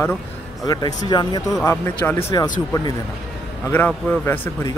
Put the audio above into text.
अगर टैक्सी जानी है तो आपने 40 रियाल से ऊपर नहीं देना। अगर आप वैसे भरी।